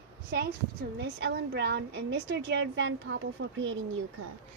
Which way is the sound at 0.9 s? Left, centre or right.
Right.